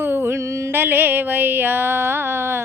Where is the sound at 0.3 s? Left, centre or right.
Right.